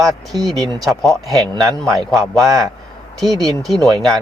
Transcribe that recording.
ที่ดินเฉพาะแห่งนั้นหมายความว่า ที่ดินที่หน่วยงาน